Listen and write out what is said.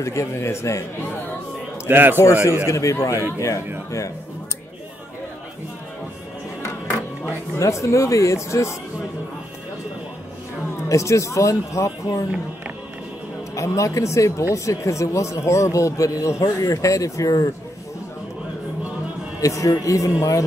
To give him his name. And of course, it was going to be Brian. Yeah. And that's the movie. It's just fun popcorn. I'm not going to say bullshit because it wasn't horrible, but it'll hurt your head if you're even mildly.